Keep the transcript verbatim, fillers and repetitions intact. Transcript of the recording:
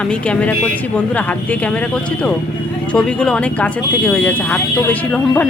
আমি ক্যামেরা করছি বন্ধুরা, হাত দিয়ে ক্যামেরা করছি তো ছবিগুলো অনেক কাছের থেকে হয়ে যাচ্ছে, হাত তো বেশি লম্বা।